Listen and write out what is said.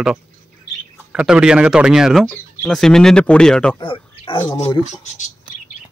കേട്ടോ. കട്ട പിടിക്കാനൊക്കെ തുടങ്ങിയായിരുന്നു. നല്ല സിമെന്റിന്റെ പൊടിയാ കേട്ടോ. അത് നമ്മളൊരു.